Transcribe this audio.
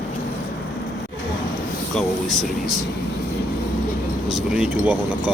Кавовий сервіс. Зверніть увагу на каву.